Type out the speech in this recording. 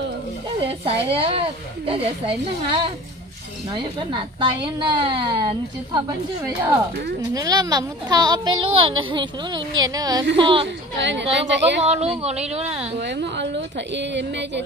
Cái gì sấy á, cái gì sấy nè hả? Nói cái nà tay nè, nó chỉ thao bên chứ bây giờ. Nó là mà muốn thao ở bên luôn, nó luôn nhẹ nữa thao. Rồi có mò luôn, có lấy luôn à. Của em mò luôn thấy em mẹ.